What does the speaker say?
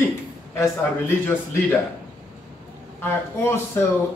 As a religious leader, I also